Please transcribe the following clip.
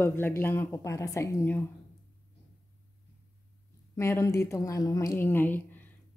Vlog lang ako para sa inyo. Meron ditong ano, maingay.